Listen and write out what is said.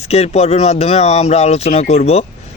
আজকের পর্বের মাধ্যমে আমরা আলোচনা করব।